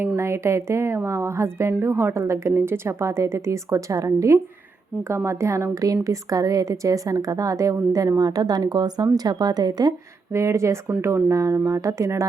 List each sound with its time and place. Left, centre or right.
0.2 s a woman's voice: right
10.3 s a woman's voice: right